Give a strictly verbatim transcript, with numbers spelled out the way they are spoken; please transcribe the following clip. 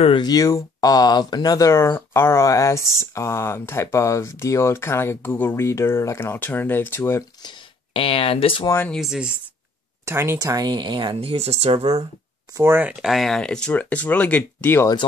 A review of another R O S um, type of deal. It's kind of like a Google Reader, like an alternative to it. And this one uses Tiny Tiny, and here's a server for it, and it's re it's a really good deal. It's